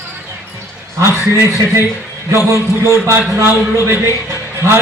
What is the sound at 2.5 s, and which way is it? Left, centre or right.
A man's voice, right.